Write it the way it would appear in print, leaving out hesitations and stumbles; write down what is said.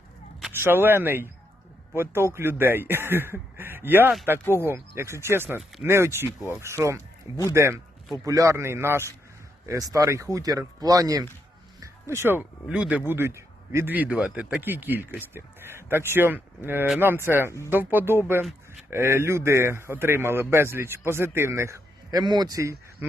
Шалений поток людей. Я такого, якщо чесно, не очікував, що буде популярний наш старий хутір в плані, ну, що люди будуть відвідувати такій кількості. Так що нам це до вподоби. Люди отримали безліч позитивних емоцій.